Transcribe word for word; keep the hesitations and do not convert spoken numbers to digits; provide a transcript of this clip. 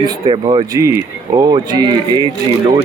दिसते भजी ओ जी ए जी लो.